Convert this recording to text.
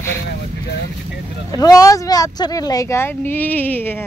रोज मैं अच्छा नहीं लगेगा नी।